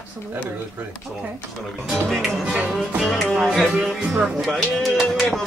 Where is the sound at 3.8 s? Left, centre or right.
Centre.